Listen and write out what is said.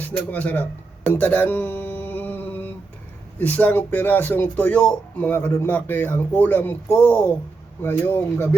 Napakasarap. Tadan! Isang pirasong tuyo, mga kadonmaki, ang ulam ko ngayong gabi.